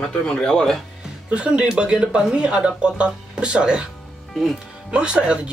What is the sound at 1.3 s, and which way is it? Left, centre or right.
Speech, right.